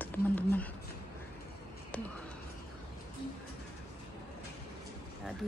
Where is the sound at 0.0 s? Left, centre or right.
Centre.